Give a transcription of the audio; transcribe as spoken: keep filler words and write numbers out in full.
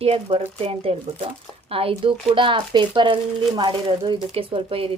ಗಟ್ಟಿಯಾಗಿ ಬರುತ್ತೆ ಅಂತ ಹೇಳ್ಬಿಟ್ಟು. ಇದು ಕೂಡ ಪೇಪರಲ್ಲಿ ಮಾಡಿರೋದು. ಇದಕ್ಕೆ ಸ್ವಲ್ಪ ಈ ರೀತಿ.